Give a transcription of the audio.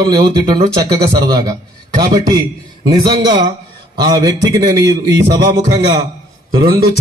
ఎవరు తింటున్నారు చక్కగా సరదాగా. కాబట్టి నిజంగా ఆ వ్యక్తికి నేను ఈ సభాముఖంగా రెండు.